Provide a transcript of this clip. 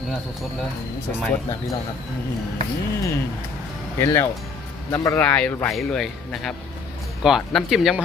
เนื้อสดๆเลย สดๆนะพี่น้องครับ เห็นแล้ว น้ำลายไหลเลยนะครับ ก็น้ำจิ้มยัง